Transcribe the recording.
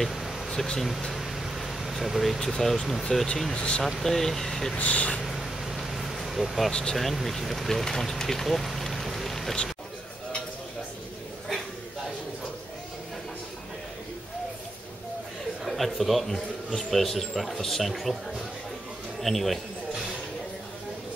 16th February 2013 is a Saturday. It's 10:15, meeting up with the Old Ponty people. I'd forgotten this place is Breakfast Central. Anyway.